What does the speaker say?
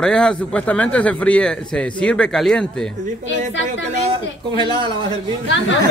Reja supuestamente se fríe, se sirve caliente. Sí, pero ese pollo que la congelada la va a servir.